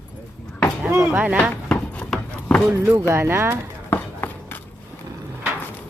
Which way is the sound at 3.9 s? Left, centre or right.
Left.